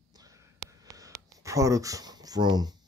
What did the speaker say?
Products from